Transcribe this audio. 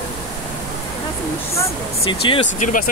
Tá se murchando? Sentiram bastante.